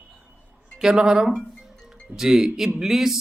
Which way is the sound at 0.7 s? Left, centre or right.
Centre.